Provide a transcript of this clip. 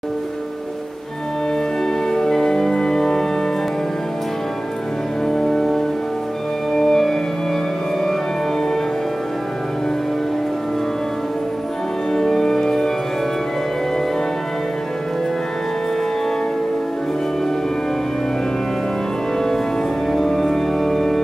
(no speech)